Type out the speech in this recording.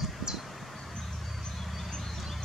(no speech)